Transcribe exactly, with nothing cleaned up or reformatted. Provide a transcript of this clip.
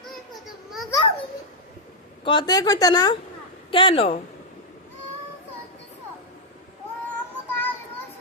কতে কইতা না কেন?